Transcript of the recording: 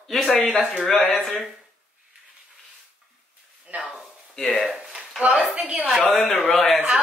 You're saying that's your real answer? No. Yeah. Well, I was thinking like... Show them the real answer.